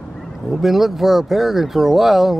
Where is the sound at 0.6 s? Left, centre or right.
Centre.